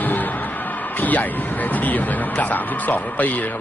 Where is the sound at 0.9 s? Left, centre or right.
Left.